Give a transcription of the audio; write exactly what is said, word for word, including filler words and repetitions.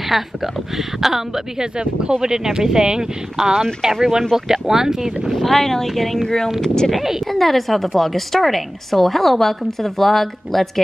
Half ago. Um, but because of COVID and everything, um, everyone booked at once. He's finally getting groomed today. And that is how the vlog is starting. So hello, welcome to the vlog. Let's get